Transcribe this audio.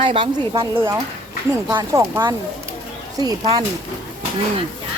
ให้บัง 4,000 เลยเอา 1,000 2,000 4,000